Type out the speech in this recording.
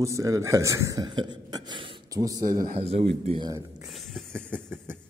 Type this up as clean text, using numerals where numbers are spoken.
توسع على الحاجة، توسع على الحاجة ويديها لك.